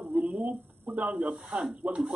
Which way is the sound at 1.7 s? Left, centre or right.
Right.